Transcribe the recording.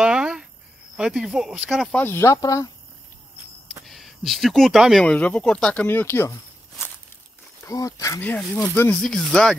Lá. Aí tem que... Os caras fazem já pra dificultar mesmo. Eu já vou cortar caminho aqui, ó. Puta merda, andando em zigue-zague.